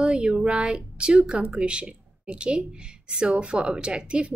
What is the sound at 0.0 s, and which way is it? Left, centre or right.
Speech, right.